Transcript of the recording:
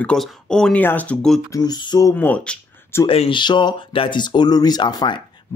Because Ooni has to go through so much to ensure that his Oloris are fine.